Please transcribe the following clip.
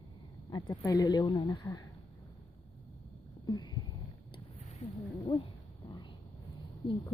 อาจจะไปเร็วๆหน่อยนะคะ โอ้โห ตาย ยิ่ง